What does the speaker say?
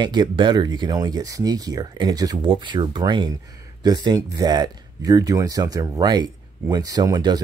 Can't get better, you can only get sneakier. And it just warps your brain to think that you're doing something right when someone doesn't.